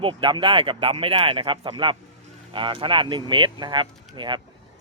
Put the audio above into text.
บบ dump ได้กับ dump ไม่ได้นะครับสำหรับ ขนาด 1 เมตรนะครับนี่ครับ